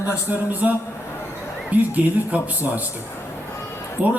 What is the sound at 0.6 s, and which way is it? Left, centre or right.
A man's voice, right.